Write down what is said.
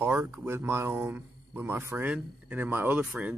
Park with my friend, and then my other friend.